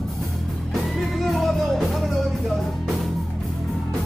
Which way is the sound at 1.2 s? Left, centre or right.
Centre.